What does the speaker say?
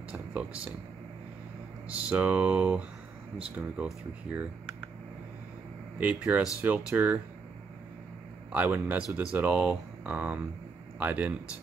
Time focusing. So I'm just gonna go through here. APRSfilter. I wouldn't mess with this at all. I didn't.